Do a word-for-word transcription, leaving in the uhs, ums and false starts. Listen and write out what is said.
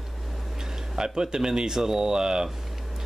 I put them in these little uh,